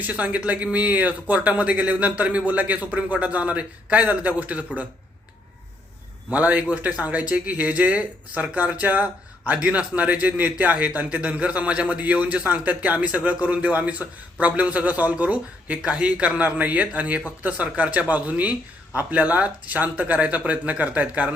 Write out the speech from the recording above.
सांगितलं की मी कोर्टामध्ये गेले, नंतर मी बोलला की सुप्रीम कोर्टात जाणार आहे. काय झालं त्या गोष्टीचं पुढं? मला एक गोष्ट सांगायची आहे की हे जे सरकारच्या अधीन असणारे जे नेते आहेत आणि ते धनगर समाजामध्ये येऊन जे सांगतात की आम्ही सगळं करून देऊ, आम्ही प्रॉब्लेम सगळं सॉल्व्ह करू, हे काही करणार नाही आहेत आणि हे फक्त सरकारच्या बाजूनी आपल्याला शांत करायचा प्रयत्न करतायत, कारण.